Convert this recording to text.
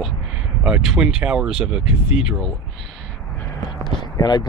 Twin towers of a cathedral. And I